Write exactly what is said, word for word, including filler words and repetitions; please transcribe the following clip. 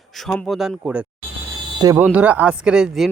সম্পাদন করে। তো বন্ধুরা, আজকের এই দিন।